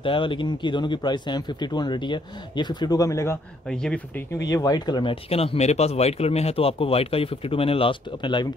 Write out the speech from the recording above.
बताया हुआ, लेकिन इनकी दोनों की प्राइस सेम 5200 ही है। ये 52 का मिलेगा, ये भी 50, क्योंकि ये वाइट कलर में है, ठीक है ना। मेरे पास वाइट कलर में है तो आपको वाइट का ये 52 मैंने लास्ट अपने लाइव।